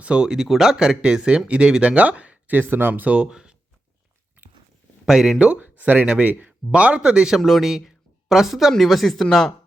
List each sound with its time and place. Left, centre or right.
0.0 s speech: centre
3.2 s speech: centre
5.0 s speech: centre
5.4 s speech: right; by 9.5 s centre